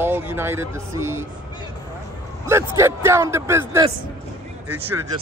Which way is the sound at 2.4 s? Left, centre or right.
Centre.